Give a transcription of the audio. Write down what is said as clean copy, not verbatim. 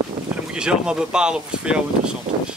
En dan moet je zelf maar bepalen of het voor jou interessant is.